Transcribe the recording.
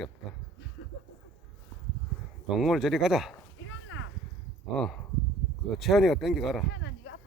없다. 동물 저리 가자. 일어나. 그 채연이가 땡겨가라. 태어나 니가.